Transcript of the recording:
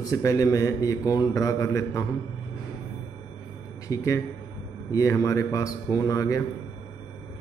सबसे पहले मैं ये कोन ड्रा कर लेता हूँ। ठीक है, ये हमारे पास कोन आ गया।